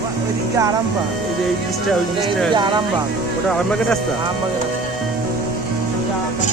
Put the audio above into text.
ওইদিকে আরামবাগ। এই যে এই ব্রিজটা, ওই ব্রিজটা। এদিকে আরামবাগ। ওটা আরামবাগের রাস্তা। আরামবাগের রাস্তা। সোজা আরামবাগ।